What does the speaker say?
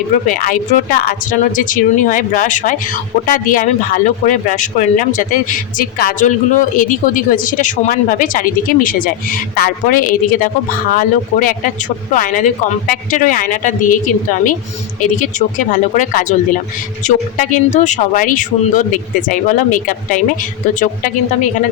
আইব্রোটা আঁচড়ানোর যে চিরুনি হয়, ব্রাশ হয়, ওটা দিয়ে আমি ভালো করে ব্রাশ করে নিলাম, যাতে যে কাজলগুলো এদিক ওদিক হয়েছে সেটা সমানভাবে চারিদিকে মিশে যায়। তারপরে এইদিকে দেখো ভালো করে একটা ছোট্ট আয়না দিয়ে, কম্প্যাক্টের ওই আয়নাটা দিয়েই কিন্তু আমি এদিকে চোখে ভালো করে কাজল দিলাম। চোখটা কিন্তু সবারই সুন্দর দেখতে চাই বলো মেকআপ টাইমে, তো চোখটা কিন্তু আমি এখানে।